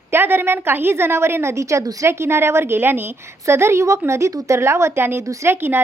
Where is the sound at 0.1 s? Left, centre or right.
Right.